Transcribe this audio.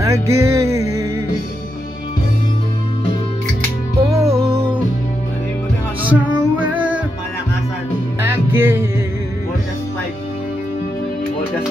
Again. Oh, somewhere Malakasan. Again. Voltes 5. Voltes.